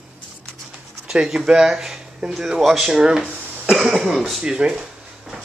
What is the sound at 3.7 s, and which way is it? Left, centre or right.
Speech, centre.